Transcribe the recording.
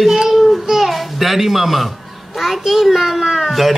Daddy mama. Daddy mama. Daddy.